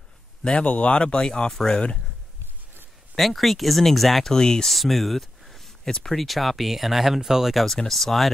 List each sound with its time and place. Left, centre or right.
0.4 s speech: left
0.7 s speech: left
0.9 s speech: left
3.2 s speech: centre
4.3 s speech: left
4.6 s speech: centre
7.6 s speech: centre